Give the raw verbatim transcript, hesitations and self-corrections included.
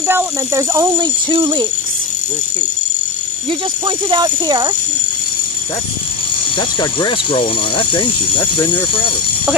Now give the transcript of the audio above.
Development, there's only two leaks. Where's two? You just pointed out here. That's, that's got grass growing on it. That's ancient. That's been there forever. Okay.